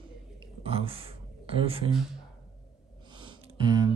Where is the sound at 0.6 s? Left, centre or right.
Right.